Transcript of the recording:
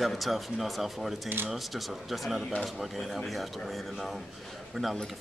Have a tough, South Florida team. It's just another basketball game that we have to win, and we're not looking.